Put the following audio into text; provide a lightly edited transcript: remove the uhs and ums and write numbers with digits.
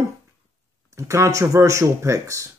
Controversial picks.